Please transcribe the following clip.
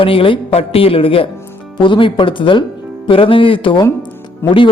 பணிகளை பட்டியலிடுக. பொதுமைப்படுத்துதல், பிரதிநிதித்துவம், முடிவெடுத்தல்.